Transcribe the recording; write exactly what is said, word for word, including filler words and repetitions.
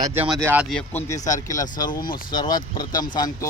राज्यामध्ये आज एकोणतीस तारखेला सर्व सर्वात प्रथम सांगतो.